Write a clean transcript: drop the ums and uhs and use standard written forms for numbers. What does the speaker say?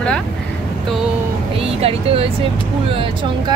তো এই গাড়িতে রয়েছে চঙ্কা।